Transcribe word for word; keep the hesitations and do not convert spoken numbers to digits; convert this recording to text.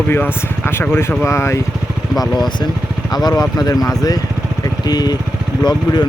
Viewers, আশা করি সবাই ভালো আছেন। আবারও আপনাদের মাঝে একটি ব্লগ ভিডিও।